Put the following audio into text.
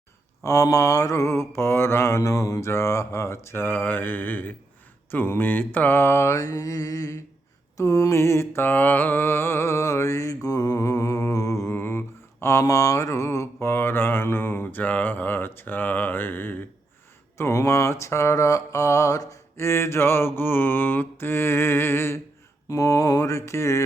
আমারও পরানো যাহা চায় তুমি তাই, তুমি তাই গো, আমারও পরানো যাহা চায়। তোমা ছাড়া আর এ জগতে মোর কে।